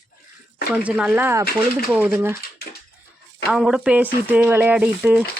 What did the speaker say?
கொஞ்சம் நல்லா பொழுது போகுதுங்க. அவங்க கூட பேசிட்டு விளையாடிட்டு.